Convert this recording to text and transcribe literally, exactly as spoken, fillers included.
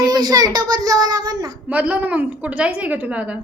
Shirt बदलावा लागल ना. बदलव ना मग. कुठं जायचंय का तुला आता?